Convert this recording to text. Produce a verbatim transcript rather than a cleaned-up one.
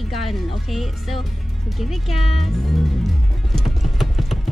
Gotten, okay? So, so give it gas.